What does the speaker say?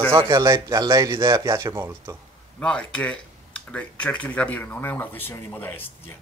Lo so che a lei l'idea piace molto. No, è che lei cerchi di capire, non è una questione di modestia.